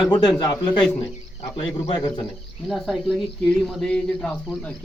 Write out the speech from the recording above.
Transport त्यांचा, आपलं काहीच नाही, आपला एक रुपया खर्च नाही. मी ना असं ऐकलं की केळीमध्ये जे ट्रान्सपोर्ट.